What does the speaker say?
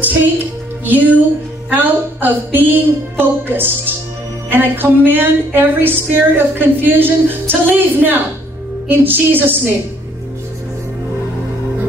Take you out of being focused. And I command every spirit of confusion to leave now in Jesus' name.